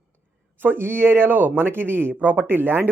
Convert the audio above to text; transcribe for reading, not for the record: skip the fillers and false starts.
So ఈ ఏరియాలో మనకి ఇది ప్రాపర్టీ ల్యాండ్.